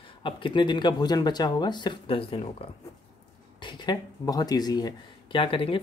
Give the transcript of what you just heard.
अब कितने दिन का भोजन बचा होगा? सिर्फ 10 दिनों का। ठीक है, बहुत इजी है। क्या करेंगे?